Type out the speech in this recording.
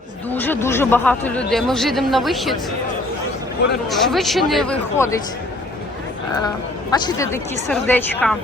Дуже-дуже багато людей. Ми вже йдемо на вихід. Швидше не виходить. Бачите, такі сердечка.